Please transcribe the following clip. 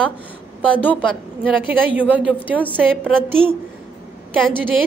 पदों पर रखे गए युवक युवतियों से प्रति कैंडिडेट।